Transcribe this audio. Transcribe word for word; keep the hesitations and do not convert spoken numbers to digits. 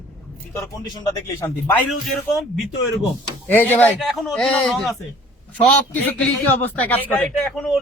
ভিতর কন্ডিশনটা দেখলেই শান্তি। বাইরেও যেরকম, ভিতরেও এরকম। এই যে ভাই, গাড়িটা এখনো অরিজিনাল রং এই যে। আছে। সব কিছু ক্লিকি অবস্থায় কাজ করে। এই গাড়িটা এখনো।